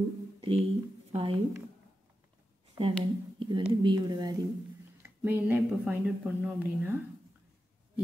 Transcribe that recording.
3 5 7. இது வந்து பியோட வேல்யூ. நம்ம என்ன இப்போ ஃபைண்ட் அவுட் பண்ணோம் அப்படின்னா,